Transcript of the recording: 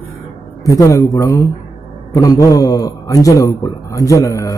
இப்போ எத்தனை அளவுக்கு போடணும்? இப்போ நம்ம 5 அளவுக்கு போடலாம். 5.